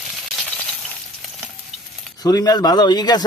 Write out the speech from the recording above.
ছুরি মাছ ভাজা হয়ে গেছে।